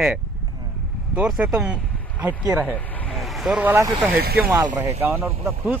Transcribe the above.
तोर से तो हटके रहे, तोर वाला से तो हटके माल रहे का और पूरा खुश।